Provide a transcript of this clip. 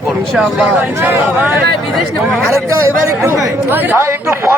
ইনশাআল্লাহ। আরেকটা এবার একটু। হ্যাঁ, একটু।